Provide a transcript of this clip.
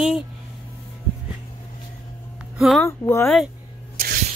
Huh? What?